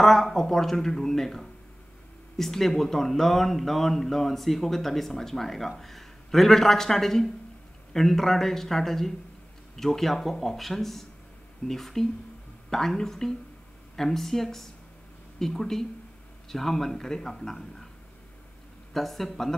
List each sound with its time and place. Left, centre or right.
0.0 s a man's voice: centre
18.9 s speech: centre